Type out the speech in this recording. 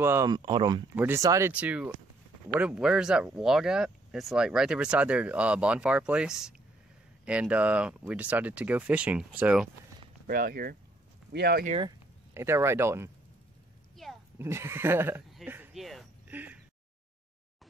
Hold on. We decided to, where is that log at? It's like right there beside their bonfire place. And we decided to go fishing. So we're out here. We out here. Ain't that right, Dalton? Yeah. Yeah.